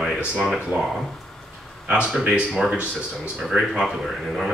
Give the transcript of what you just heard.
By Islamic law, Aspra-based mortgage systems are very popular and enormous.